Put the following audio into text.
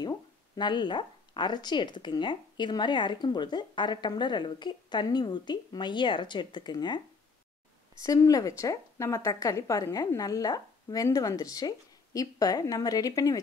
நல்லா அரைச்சி எடுத்துக்கோங்க. இது மாதிரி அரைக்கும் பொழுது அரை டம்ளர் அளவுக்கு தண்ணி ஊற்றி மைய அரைச்சி எடுத்துக்கோங்க. சிம்மில் வச்ச நம்ம தக்காளி பாருங்கள் நல்லா வெந்து வந்துருச்சு. இப்போ நம்ம ரெடி பண்ணி.